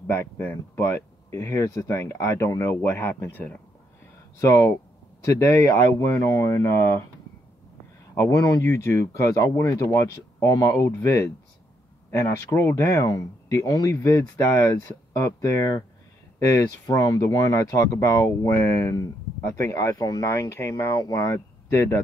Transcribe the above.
Back then, but here's the thing, I don't know what happened to them. So today I went on YouTube because I wanted to watch all my old vids, and I scrolled down. The only vids that is up there is from the one I talk about when I think iPhone 9 came out, when I did a